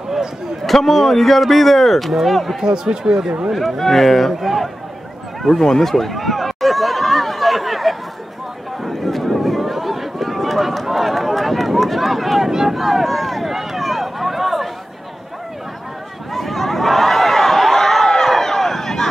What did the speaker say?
Come on, you got to be there. No, because which way are they running, man? Yeah. We're going this way.